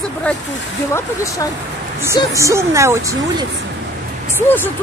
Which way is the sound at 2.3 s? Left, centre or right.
Centre.